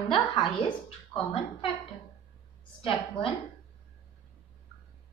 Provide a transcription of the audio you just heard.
The highest common factor. Step 1.